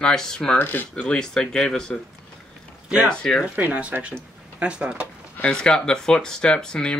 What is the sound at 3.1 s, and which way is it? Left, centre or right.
Speech, centre.